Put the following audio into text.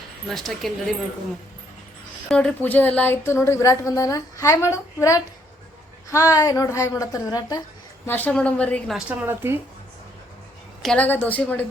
ನಾಷ್ಟಕ್ಕೇನು ready ಮಾಡ್ಕೊಂಡು ನೋಡ್ರಿ. ಪೂಜೆ ಎಲ್ಲ ಆಯಿತು ನೋಡ್ರಿ. ವಿರಾಟ್ ಬಂದಾನ. ಹಾಯ್ ಮಾಡು ವಿರಾಟ್, ಹಾಯ್. ನೋಡ್ರಿ, ಹಾಯ್ ಮಾಡತ್ತಾರ ವಿರಾಟ. ನಾಷ್ಟ ಮಾಡಮ್ ಬರ್ರಿ. ಈಗ ನಾಷ್ಟ ಮಾಡತ್ತೀವಿ. ಕೆಳಗ ದೋಸೆ ಮಾಡಿದ್ದೆ.